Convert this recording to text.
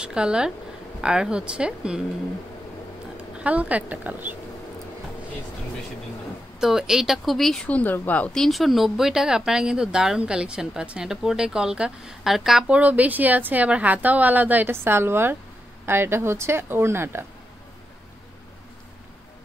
Colour আর হচ্ছে হালকা একটা কালার। তো এইটা খুবই সুন্দর, ওয়াও, 390 টাকা আপনারা কিন্তু দারুণ কালেকশন পাচ্ছেন। এটা পুরোটাই কলকা, আর কাপড়ও বেশি আছে, আবার হাতাও আলাদা। এটা সালোয়ার আর এটা হচ্ছে ওড়নাটা।